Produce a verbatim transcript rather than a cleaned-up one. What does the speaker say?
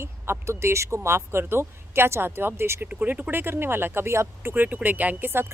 अब तो देश को माफ कर दो। क्या चाहते हो आप, देश के टुकड़े टुकड़े करने वाला? कभी आप टुकड़े टुकड़े गैंग के साथ।